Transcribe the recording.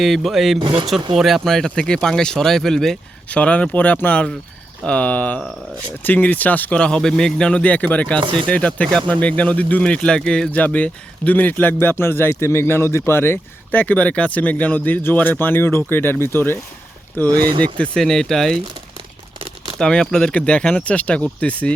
এই বছর পরে আপনার এটা থেকে পাঙ্গাস সরাই ফেলবে। সরানোর পরে আপনার চিংড়ি চাষ করা হবে। মেঘনা নদী একেবারে কাছে, এটার থেকে আপনার মেঘনা নদী 2 মিনিট লাগে যাবে, 2 মিনিট লাগবে আপনার যাইতে মেঘনা নদীর পারে। তো একেবারে কাছে মেঘনা নদীর, জোয়ারের পানিও ঢোকে এটার ভিতরে। তো এই দেখতেছেন এটাই। তো আমি আপনাদেরকে দেখানোর চেষ্টা করতেছি।